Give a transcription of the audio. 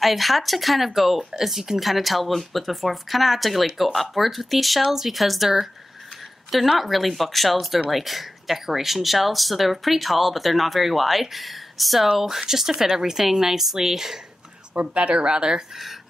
I've had to kind of go, as you can kind of tell with before, I've kind of had to like go upwards with these shelves because they're not really bookshelves, they're like decoration shelves. So they're pretty tall, but they're not very wide. So just to fit everything nicely, or better rather,